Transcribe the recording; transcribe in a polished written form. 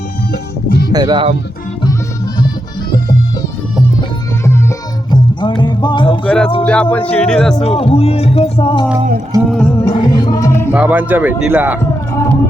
राम. लवकरच उद्या आपण शिर्डीत असू बाबांच्या भेटीला.